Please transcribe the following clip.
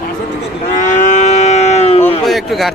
অল্প একটু ঘাটতি।